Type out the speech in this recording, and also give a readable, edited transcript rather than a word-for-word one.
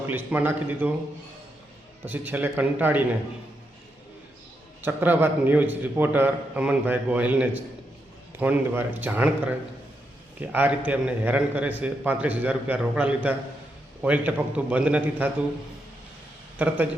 લિસ્ટમાં નાખી દીધો. પછી છેલ્લે કંટાળીને ચક્રવાત ન્યૂઝ રિપોર્ટર અમનભાઈ ગોહિલને જ ફોન દ્વારા જાણ કરે કે આ રીતે અમને હેરાન કરે છે, 35,000 રૂપિયા રોકડા લીધા, ઓઇલ ટપકતું બંધ નથી થતું. તરત જ.